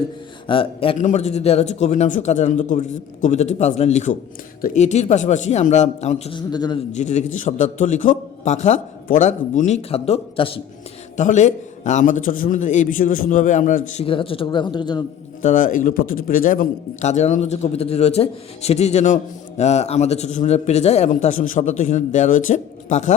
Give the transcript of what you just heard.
1 নম্বর যেটি দেওয়া রয়েছে, কবির নাম সহ কাজের আনন্দ কবিতাটি 5 লাইন লিখো। তো এটির পাশাপাশি আমরা আমাদের ছোটো ছোটদের জন্য যেটি রেখেছি, শব্দার্থ লিখো, পাখা, পরাগ, বুনি, খাদ্য, চাষি। তাহলে আমাদের ছোটো ছোটদের এই বিষয়গুলো সুন্দরভাবে আমরা শিখে রাখার চেষ্টা করবো এখন থেকে, যেন তারা এগুলো প্রত্যেকটি পেরে যায় এবং কাজের আনন্দ যে কবিতাটি রয়েছে সেটি যেন আমাদের ছোটো ছোটরা পেরে যায় এবং তার সঙ্গে শব্দার্থ এখানে দেওয়া রয়েছে পাখা।